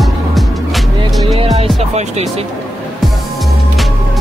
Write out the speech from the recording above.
देख लो, ये रहा इसका फर्स्ट AC।